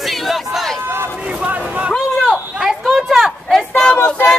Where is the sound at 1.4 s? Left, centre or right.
Right.